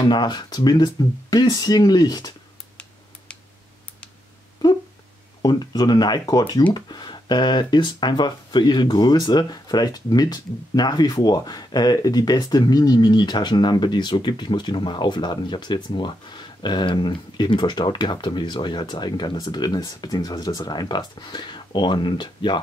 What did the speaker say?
Nach zumindest ein bisschen Licht. Und so eine Nitecore Tube ist einfach für ihre Größe vielleicht mit nach wie vor die beste Mini-Mini-Taschenlampe, die es so gibt. Ich muss die nochmal aufladen. Ich habe sie jetzt nur eben verstaut gehabt, damit ich es euch halt zeigen kann, dass sie drin ist, beziehungsweise dass sie reinpasst. Und ja,